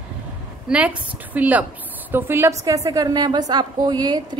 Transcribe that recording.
Next fill-ups. तो fill-ups कैसे करने हैं, बस आपको ये 3